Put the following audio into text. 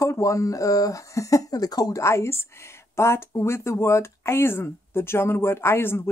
Cold one, the cold ice, but with the word Eisen, the German word Eisen.